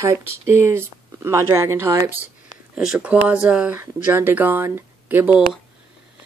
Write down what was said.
Here's my dragon types. There's Rayquaza, Druddigon, Gible,